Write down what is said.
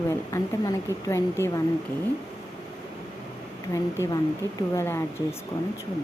12 అంటే మనకి 21కి 12 యాడ్ చేసుకొని చూద్దాం.